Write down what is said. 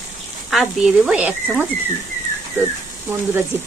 আর দিয়ে দেবো 1 চামচ ঘি। তো বন্ধুরা, যে